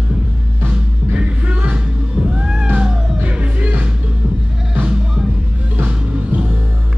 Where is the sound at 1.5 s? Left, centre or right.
Right.